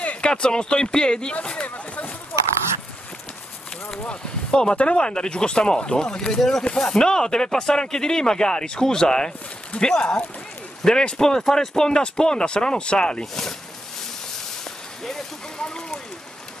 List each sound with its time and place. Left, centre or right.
0.2 s speech: left
1.4 s a sound: left
2.3 s duck: left
4.1 s speech: left
11.9 s speech: left
13.2 s speech: centre
15.6 s speech: left